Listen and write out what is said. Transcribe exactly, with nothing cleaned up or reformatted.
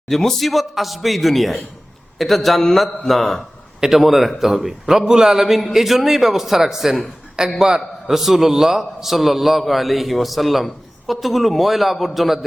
যে মুসিবত আসবেই দুনিয়ায়, এটা জান্নাত না, এটা মনে রাখতে হবে। রাব্বুল আলামিন এই জন্যই ব্যবস্থা রাখছেন। একবার রাসুলুল্লাহ সাল্লাহ আলহি ওয়াসাল্লাম কতগুলো ময়লা আবর্জনা।